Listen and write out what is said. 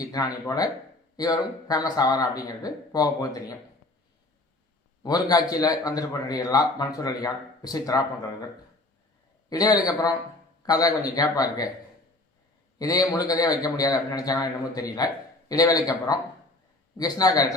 இத்னானி போல் இவரும் ஃபேமஸ் ஆவாரா அப்படிங்கிறது போக போக தெரியும். ஒரு காட்சியில் வந்துட்டு போன நடிகர்களாக மன்சூர் அலிகான், விசித்ரா போன்றவர்கள். இடைவேளைக்கு அப்புறம் கதை கொஞ்சம் கேப்பாக இருக்குது, இதையே முழு கதையாக வைக்க முடியாது அப்படின்னு நினச்சாங்கன்னா என்னமோ தெரியல. இடைவேளைக்கு அப்புறம் கிருஷ்ணா கேரக்டர்.